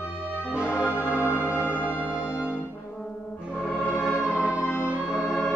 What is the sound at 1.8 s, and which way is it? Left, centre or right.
Music, left.